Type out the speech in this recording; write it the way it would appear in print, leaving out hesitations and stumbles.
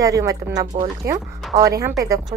जा रही हूँ, मैं तुमना बोलती हूँ। और यहाँ पे देखो।